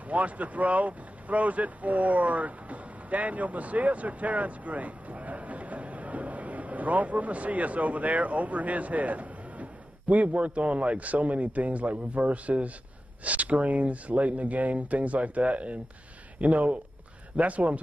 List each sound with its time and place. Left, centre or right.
0.1 s speech: right